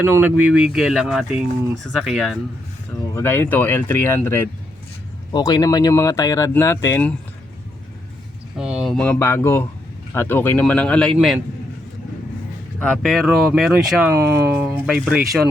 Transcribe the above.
Nung nagwiwiggle ang ating sasakyan, so kagaya nito L300, okay naman yung mga tie rod natin, oh, mga bago, at okay naman ang alignment. Pero meron siyang vibration.